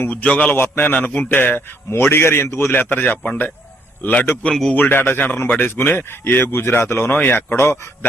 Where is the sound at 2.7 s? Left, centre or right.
Left.